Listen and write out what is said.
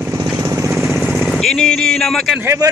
Ini dinamakan Heaven.